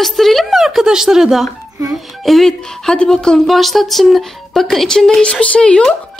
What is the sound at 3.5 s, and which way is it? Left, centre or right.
Speech, centre.